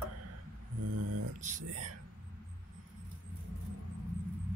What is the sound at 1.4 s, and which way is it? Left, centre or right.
Speech, right.